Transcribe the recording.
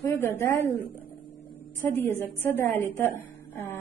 Тхоьгара дала ца дезарг ца далийта а,